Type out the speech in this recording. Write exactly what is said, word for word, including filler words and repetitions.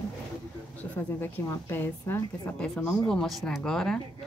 Estou fazendo aqui uma peça, que essa peça eu não vou mostrar agora.